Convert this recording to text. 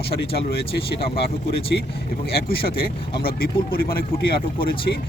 মশারি জাল রয়েছে সেটা আমরা আটক করেছি এবং একই সাথে আমরা বিপুল পরিমাণে খুঁটি আটক করেছি।